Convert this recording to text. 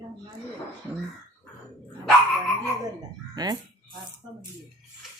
ഏ?